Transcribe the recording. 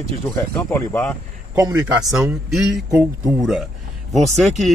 Do Recanto Olivar, Comunicação e Cultura. Você que